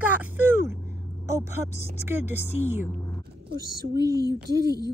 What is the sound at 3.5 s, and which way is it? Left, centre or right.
A woman's voice, right.